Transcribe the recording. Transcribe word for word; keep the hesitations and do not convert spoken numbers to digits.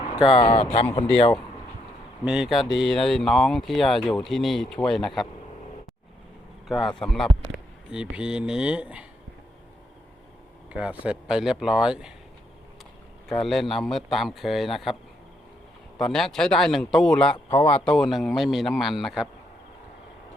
ก็ทำคนเดียว มีก็ดีนะน้องที่อยู่ที่นี่ช่วยนะครับ ก็สำหรับ อี พี นี้ ก็เสร็จไปเรียบร้อย ก็เล่นเอามืดตามเคยนะครับ ตอนนี้ใช้ได้หนึ่งตู้ละ เพราะว่าตู้หนึ่งไม่มีน้ำมันนะครับ